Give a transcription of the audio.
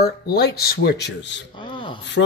Light switches.